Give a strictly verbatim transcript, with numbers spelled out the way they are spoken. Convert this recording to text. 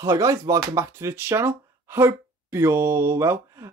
Hi guys, welcome back to the channel. Hope you're well.